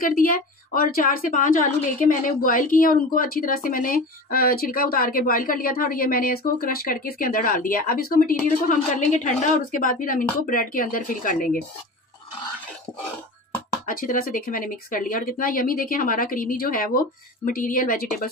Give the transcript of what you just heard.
कर दिया है और 4 से 5 आलू लेके मैंने बॉयल किए और उनको अच्छी तरह से मैंने छिलका उतार के बॉयल कर लिया था और ये मैंने इसको क्रश करके इसके अंदर डाल दिया। अब इसको मटीरियल को हम कर लेंगे ठंडा और उसके बाद फिर हम इनको ब्रेड के अंदर फिल कर लेंगे। अच्छी तरह से देखें मैंने मिक्स कर लिया और कितना यमी देखें हमारा क्रीमी जो है वो मटीरियल वेजिटेबल।